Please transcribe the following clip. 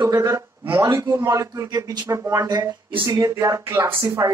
Together, molecule molecule के बीच में bond है, इसीलिए they are classified.